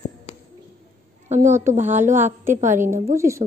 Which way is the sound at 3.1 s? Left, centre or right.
Centre.